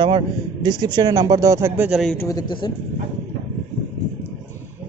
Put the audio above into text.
আমার ডিসক্রিপশানে নাম্বার দেওয়া থাকবে যারা ইউটিউবে দেখতেছেন।